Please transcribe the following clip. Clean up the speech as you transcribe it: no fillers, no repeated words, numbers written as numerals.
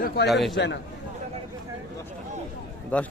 গাভী হিসেবে। 10।